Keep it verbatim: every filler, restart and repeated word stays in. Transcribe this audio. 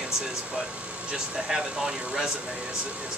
Is, but just to have it on your resume is, is.